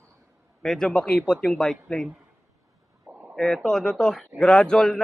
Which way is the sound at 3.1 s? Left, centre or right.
Right.